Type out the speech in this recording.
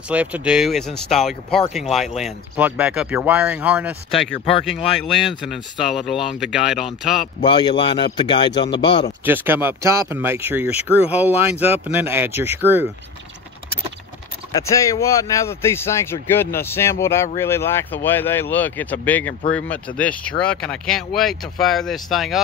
What's left to do is install your parking light lens. Plug back up your wiring harness. Take your parking light lens and install it along the guide on top while you line up the guides on the bottom. Just come up top and make sure your screw hole lines up and then add your screw. I tell you what, now that these things are good and assembled, I really like the way they look. It's a big improvement to this truck, and I can't wait to fire this thing up.